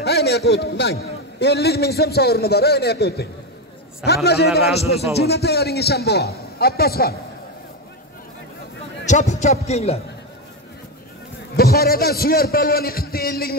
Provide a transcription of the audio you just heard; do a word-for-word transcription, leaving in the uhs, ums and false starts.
Ayni yoqqa o'ting. Mang. ellik ming so'm sovrini bor, ayni yoqqa o'ting. Hamma joyda olish bo'lsin, jo'natavering isham bu. Abbosxon. Chopib chopib kelinglar. Buxorodan Suyar polvon yiqitdi ellik.